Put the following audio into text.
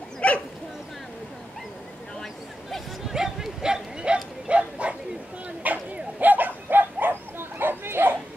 For 12 hours afterwards. Nice. I like the taste of it, but it's violently ill. Like, I mean,